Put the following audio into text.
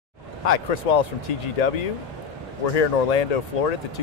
Hi, Chris Wallace from TGW. We're here in Orlando, Florida at the